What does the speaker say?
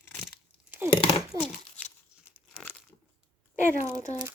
Evet, belə. Belə oldu.